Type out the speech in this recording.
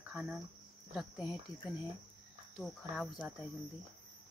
खाना रखते हैं, टिफ़िन है तो ख़राब हो जाता है जल्दी।